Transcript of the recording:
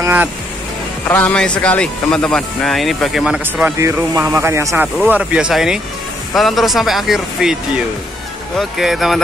Sangat ramai sekali teman-teman. Nah, ini bagaimana keseruan di rumah makan yang sangat luar biasa ini. Tonton terus sampai akhir video. Oke teman-teman.